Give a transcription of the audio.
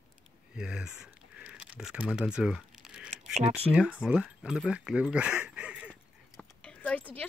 Yes. Das kann man dann so schnipsen hier, oder, Annabelle? Soll ich zu dir?